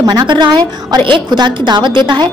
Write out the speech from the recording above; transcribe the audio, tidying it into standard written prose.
मना कर रहा है और एक खुदा की दावत देता है।